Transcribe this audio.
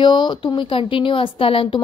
तुम्ही कंटिन्यू असताल आणि तुम्हाला.